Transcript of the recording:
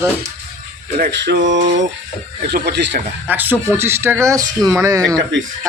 এটা 125 টাকা। 125 টাকা, মানে একটা পিস।